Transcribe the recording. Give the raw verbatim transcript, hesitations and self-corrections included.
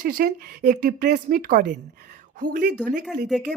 সেন একটি press meet করেন। হুগলির ধনেখালি থেকে।